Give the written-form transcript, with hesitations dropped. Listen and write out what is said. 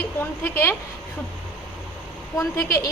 কোণ থেকে।